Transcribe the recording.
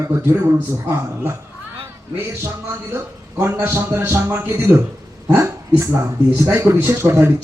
একবার জোরে বলুন সুবহানাল্লাহ। মেয়ের সম্মান দিল, কন্যা সন্তানের সম্মান কে দিল? হ্যাঁ, ইসলাম দিয়েছে। তাই বিশেষ কথা।